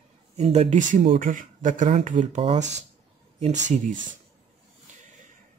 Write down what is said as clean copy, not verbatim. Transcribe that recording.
In the DC motor, the current will pass in series.